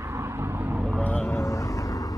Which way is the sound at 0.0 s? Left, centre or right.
Right.